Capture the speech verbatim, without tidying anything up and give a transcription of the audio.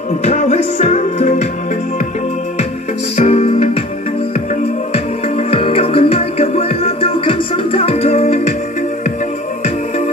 Tau hei santo. Kau kanai ka guay la tu khang sam thau tho.